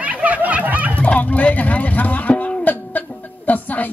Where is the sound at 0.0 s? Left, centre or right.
Right.